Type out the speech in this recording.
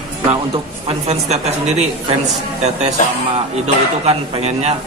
Nah, untuk fans-fans Teteh sendiri, fans Teteh sama Ido itu kan pengennya.